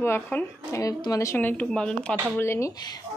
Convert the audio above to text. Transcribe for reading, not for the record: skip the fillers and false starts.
এখন তোমাদের সঙ্গে একটু কথা বলে নিই।